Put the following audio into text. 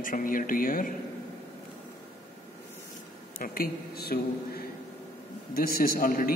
From here to here. Okay, so this is already.